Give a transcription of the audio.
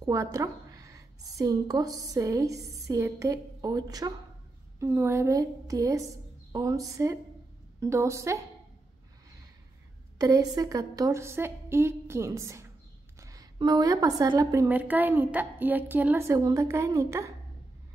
4, 5, 6, 7, 8, 9, 10, 11, 12, 13, 14 y 15. Me voy a pasar la primera cadenita y aquí en la segunda cadenita.